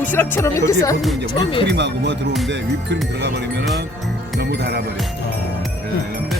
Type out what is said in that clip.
도시락처럼 이렇게 싸. 거기에 보통 이제 처음이에요. 휘프크림하고 뭐 들어오는데 휘프크림 들어가 버리면은 너무 달아버려. 그래서 이건.